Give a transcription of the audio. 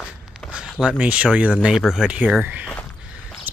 Let me show you the neighborhood here. It's